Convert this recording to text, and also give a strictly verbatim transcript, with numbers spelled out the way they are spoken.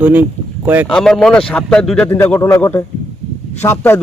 দৈনিক কয়েক আমার মনে হয় সপ্তাহে দুইটা তিনটা ঘটনা ঘটে, সপ্তাহে।